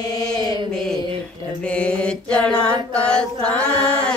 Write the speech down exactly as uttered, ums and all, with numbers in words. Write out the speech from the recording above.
Met बेचना कसाई।